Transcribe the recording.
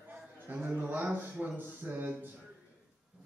And then the last one said,